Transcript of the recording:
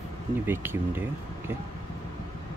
Ini vacuum dia, okey.